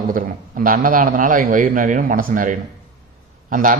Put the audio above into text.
கொடுத்துருக்கணும். அந்த அன்னதானத்தினால அவங்க வயிறு நிறையணும், மனசு நிறையணும். அந்த.